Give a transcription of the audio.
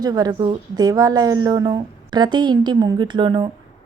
వరకు దేవాలయాల్లోనూ ప్రతి ఇంటి ముంగిట్లోనూ.